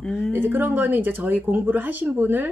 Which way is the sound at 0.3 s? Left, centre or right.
Right.